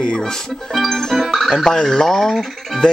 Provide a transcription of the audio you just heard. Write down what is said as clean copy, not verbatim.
And by long,